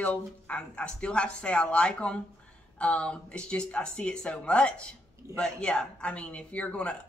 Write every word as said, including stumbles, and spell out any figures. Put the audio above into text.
I, I still have to say I like them. Um, it's just I see it so much. Yeah. But yeah, I mean, if you're gonna